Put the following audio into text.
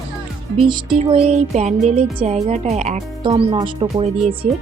বৃষ্টি হয়ে এই প্যান্ডেলের জায়গাটা একদম নষ্ট করে দিয়েছে।